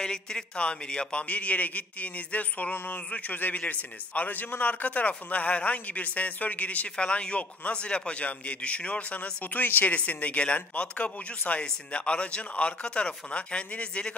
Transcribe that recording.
Elektrik tamiri yapan bir yere gittiğinizde sorununuzu çözebilirsiniz. Aracımın arka tarafında herhangi bir sensör girişi falan yok, nasıl yapacağım diye düşünüyorsanız kutu içerisinde gelen matkap ucu sayesinde aracın arka tarafına kendiniz delik